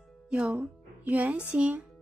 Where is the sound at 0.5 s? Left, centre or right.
Right.